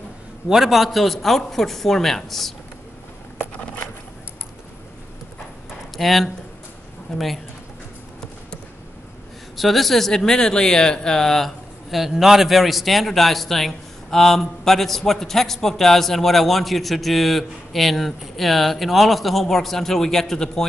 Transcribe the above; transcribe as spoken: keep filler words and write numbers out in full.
What about those output formats? And let me, so this is admittedly a, a, a not a very standardized thing, um, but it's what the textbook does and what I want you to do in, uh, in all of the homeworks until we get to the point.